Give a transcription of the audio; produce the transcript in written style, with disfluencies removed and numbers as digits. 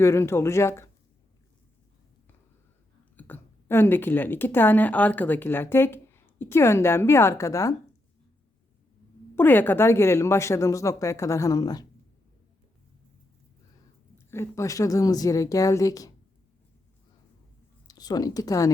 Görüntü olacak. Bakın, öndekiler iki tane, arkadakiler tek. İki önden bir arkadan buraya kadar gelelim, başladığımız noktaya kadar hanımlar. Evet, başladığımız yere geldik. Son iki tane.